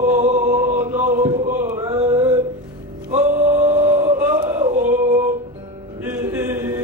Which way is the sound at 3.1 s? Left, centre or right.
Centre.